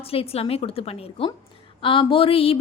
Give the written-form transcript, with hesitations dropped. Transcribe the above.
Lights எல்லாமே கொடுத்து பண்ணியிருக்கோம். Bore, EB.